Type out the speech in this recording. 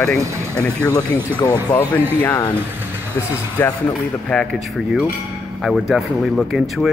And if you're looking to go above and beyond, this is definitely the package for you. I would definitely look into it.